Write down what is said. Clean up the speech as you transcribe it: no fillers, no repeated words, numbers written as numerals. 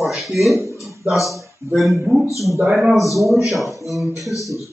Verstehen, dass wenn du zu deiner Sohnschaft in Christus